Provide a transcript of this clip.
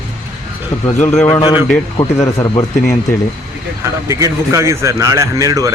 Sir, Prajwal Revanna ಅವರು date ಕೊಟ್ಟಿದ್ದಾರೆ sir, ಬರ್ತೀನಿ ಅಂತೇಳಿ. ಟಿಕೆಟ್ ಬುಕ್ ಆಗಿದೆ ಸರ್, ನಾಳೆ 12:30.